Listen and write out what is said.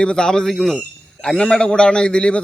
താമസിക്കുന്നത്. അന്നമ്മയുടെ കൂടാണ് ഈ ദിലീപ്.